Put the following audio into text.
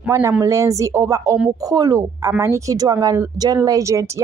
Mwana mulenzi oba omukulu amanyikiddwa nga John Legend.